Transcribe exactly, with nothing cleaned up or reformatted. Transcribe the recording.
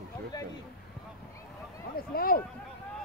Hannes, lauf!